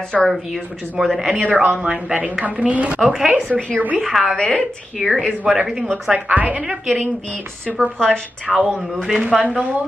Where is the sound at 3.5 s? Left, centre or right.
Left.